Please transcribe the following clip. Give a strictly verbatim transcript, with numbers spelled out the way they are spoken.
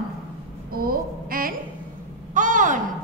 O N on.